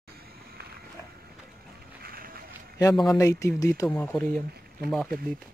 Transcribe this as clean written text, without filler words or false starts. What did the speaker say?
Yan, mga native dito, mga Korean. Umaakyat dito.